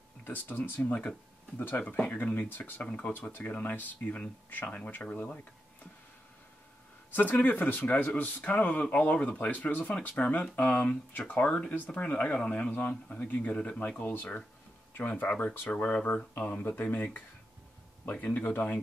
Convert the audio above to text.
This doesn't seem like the type of paint you're going to need 6-7 coats with to get a nice even shine, which I really like. So that's going to be it for this one, guys. It was kind of all over the place, but it was a fun experiment. Jacquard is the brand that I got on Amazon. I think you can get it at Michael's or Joann Fabrics or wherever. But they make like indigo dyeing